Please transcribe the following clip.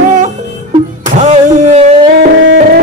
Ayo.